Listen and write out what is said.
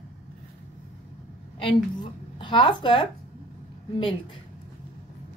and half cup milk.